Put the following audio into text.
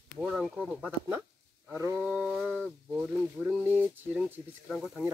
Bolrangko bang·batatna aro buringni chiring chibichikrangko tange.